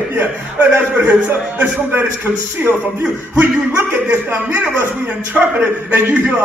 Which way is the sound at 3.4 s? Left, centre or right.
Right.